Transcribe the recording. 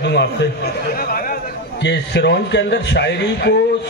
दूं आपसे कि सिरोंज के अंदर शायरी को।